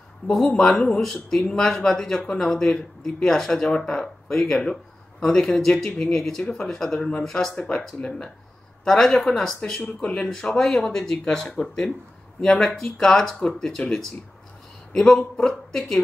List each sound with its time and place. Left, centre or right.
0.2 s speech: left
0.6 s speech: centre
7.0 s speech: left
7.2 s speech: centre
9.6 s speech: centre
15.0 s speech: centre